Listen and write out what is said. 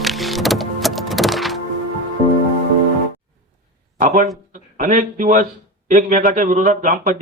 आपण अनेक दिवस एकमेकाच्या विरोधात ग्रामपंचायत.